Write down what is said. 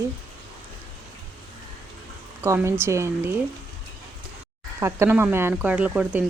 Comment చేయండి. పక్కన మా మేనకోడలు కూడా.